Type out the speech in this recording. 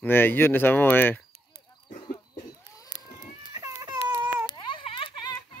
Nah, Yun samo eh.